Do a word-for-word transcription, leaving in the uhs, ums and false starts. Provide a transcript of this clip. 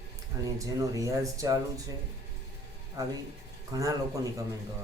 અને જેનો રિયાઝ ચાલુ છે, આવી ઘણા લોકોની કમેન્ટો.